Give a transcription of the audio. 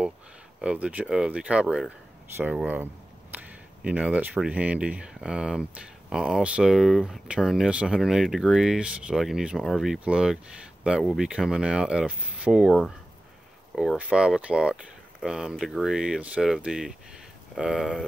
Of the carburetor. So you know, that's pretty handy. I also turn this 180 degrees so I can use my RV plug. That will be coming out at a 4 or 5 o'clock degree instead of the